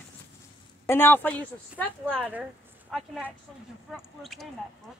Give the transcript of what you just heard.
And now if I use a step ladder, I can actually do front flips and back flips.